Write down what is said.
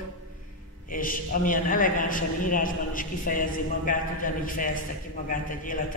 És amilyen elegánsan írásban is kifejezi magát, ugyanígy fejezte ki magát egy élete.